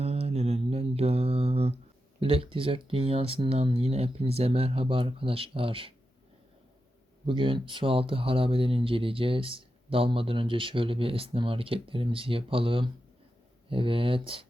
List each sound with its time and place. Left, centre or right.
0.0 s mantra: right
2.2 s speech: right
7.3 s speech: right